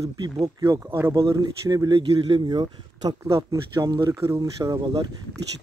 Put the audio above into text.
Bir bok yok. Arabaların içine bile girilemiyor. Takla atmış, camları kırılmış arabalar. İçi